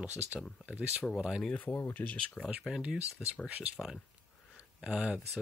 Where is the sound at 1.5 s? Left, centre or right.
Left.